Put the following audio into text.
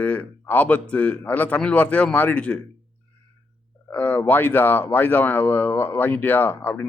ஆபத்து, அதெல்லாம் தமிழ் வார்த்தையாக மாறிடுச்சு. வாய்தா, வாய்தா வாங்கிட்டியா அப்படின்னு.